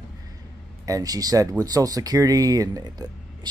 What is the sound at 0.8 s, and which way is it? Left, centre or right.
Speech, right.